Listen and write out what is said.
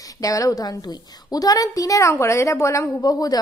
এটা গেল উদাহরণ 2। উদাহরণ 3-এর অঙ্কটা যেটা বললাম হুবহু।